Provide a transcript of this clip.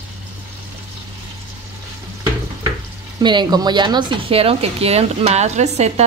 Miren, como ya nos dijeron que quieren más recetas